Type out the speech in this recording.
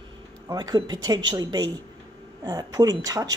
I could potentially be put in touch